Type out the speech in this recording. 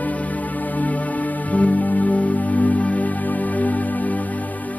(no speech)